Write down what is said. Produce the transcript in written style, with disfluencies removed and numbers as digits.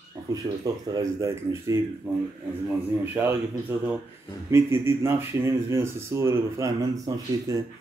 מיין חשוב'ע טאכטער רייזי דייטל אין שטוב, מיין זון משה ארי' געפינט זיך דא, מיט ידיד נפשי נעים זמירות ישראל רבי אפרים מענדלסאן שליט"א.